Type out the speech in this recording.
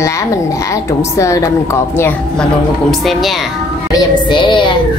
Lá mình đã trụng sơ ra mình cột nha, mà mọi người cùng xem nha. Bây giờ mình sẽ